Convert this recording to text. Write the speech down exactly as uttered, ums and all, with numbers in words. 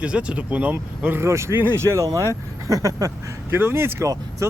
Rzeczy tu płyną, rośliny zielone. Kierowniczko, co